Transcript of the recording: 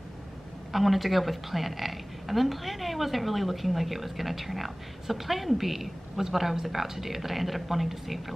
I wanted to go with plan A. And then plan A wasn't really looking like it was gonna turn out. So plan B was what I was about to do that I ended up wanting to save for